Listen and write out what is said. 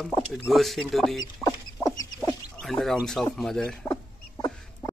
It goes into the underarms of mother.